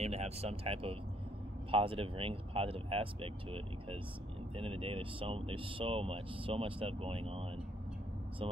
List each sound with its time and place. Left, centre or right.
0.0 s speech: right